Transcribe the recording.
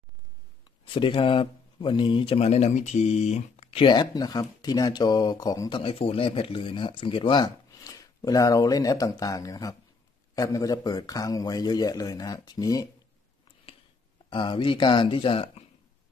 สวัสดีครับ วันนี้จะมาแนะนำวิธีเคลียร์แอปนะครับ ที่หน้าจอของทั้ง iPhone และ iPad เลยนะฮะสังเกตว่า เวลาเราเล่นแอปต่างๆเนี่ยนะครับ แอปนี้ก็จะเปิดค้างไว้เยอะแยะเลยนะฮะทีนี้ วิธีการที่จะ